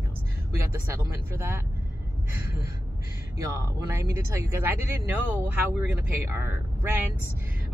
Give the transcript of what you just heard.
We got the settlement for that. Y'all, when I mean to tell you guys, I didn't know how we were gonna pay our rent.